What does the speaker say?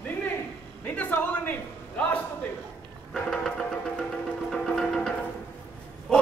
നിന്നെയും നിന്റെ സഹോദരനെയും രാഷ്ട്രത്തെയും.